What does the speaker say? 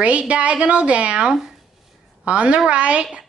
Straight diagonal down on the right.